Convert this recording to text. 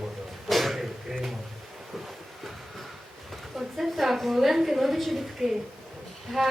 Давайте відкриємо. Оце так, у Оленки нові чобітки. Га.